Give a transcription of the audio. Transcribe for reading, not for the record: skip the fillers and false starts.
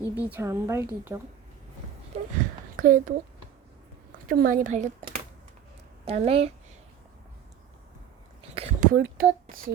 입이 잘 안 발리죠. 그래도 좀 많이 발렸다. 그다음에 그 볼터치.